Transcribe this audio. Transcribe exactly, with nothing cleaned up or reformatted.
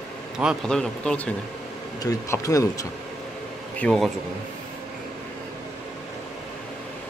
아, 바닥에 자꾸 떨어뜨리네. 저기 밥통에 놓자. 비워가지고.